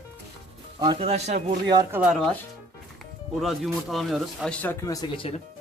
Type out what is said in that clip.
Arkadaşlar, burada yarkalar var. Burada yumurta alamıyoruz. Aşağı kümese geçelim.